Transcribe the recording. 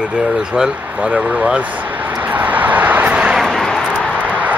There as well, whatever it was.